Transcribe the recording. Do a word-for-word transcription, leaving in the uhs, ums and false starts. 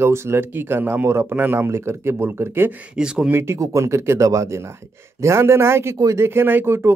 उस लड़की का नाम और अपना नाम लेकर के बोल करके इसको मिट्टी को कौन करके दबा देना है। ध्यान देना है कि कोई देखे नहीं, कोई टोके।